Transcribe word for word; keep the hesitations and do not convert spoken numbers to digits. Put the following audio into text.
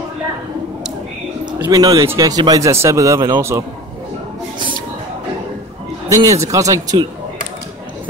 As we know, guys, you can actually buy this at seven eleven also. Thing is, it costs like two.